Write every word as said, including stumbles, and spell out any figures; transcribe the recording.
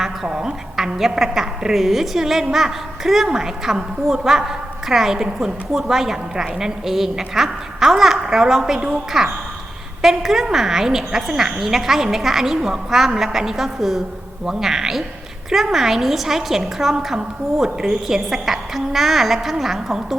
ของอัญประกาศหรือชื่อเล่นว่าเครื่องหมายคำพูดว่าใครเป็นคนพูดว่าอย่างไรนั่นเองนะคะ เอาล่ะเราลองไปดูค่ะ เป็นเครื่องหมายเนี่ยลักษณะนี้นะคะเห็นไหมคะ อันนี้หัวคว่ำแล้วก็อันนี้ก็คือหัวหงาย เครื่องหมายนี้ใช้เขียนคร่อมคำพูด หรือเขียนสกัดข้างหน้าและข้างหลังของตัว